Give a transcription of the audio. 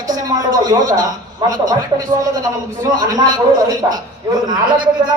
ರಕ್ಷಣೆ ಮಾಡುವ ಯೋಧ ಮತ್ತು ಹೊಟ್ಟೆ ಹಸಿವಾದಾಗ ನಮ್ಗೆ ತಿನ್ನೋ ಅನ್ನ ಕೊಡುವ ರೈತ, ಇವ್ರು ನಾಲ್ಕು ಜನ.